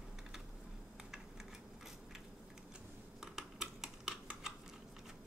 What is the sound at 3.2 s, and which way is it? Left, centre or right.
Typing, centre.